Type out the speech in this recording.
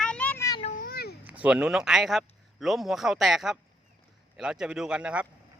ไปเล่นอานูน ส่วนนู้นน้องไอซ์ครับ ล้มหัวเข่าแตกครับ เดี๋ยวเราจะไปดูกันนะครับ